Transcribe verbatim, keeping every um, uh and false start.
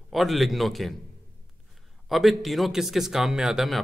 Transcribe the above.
और लिग्नोकेन। अब ये तीनों किस किस काम में आता है मैं।